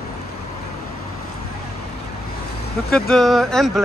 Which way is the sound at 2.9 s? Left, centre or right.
Centre.